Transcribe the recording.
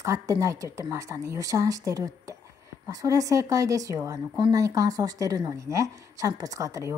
使ってないって言ってましたね。湯シャンしてるって。まあ、それ正解ですよ。こんなに乾燥してるのにね、シャンプー使ったら余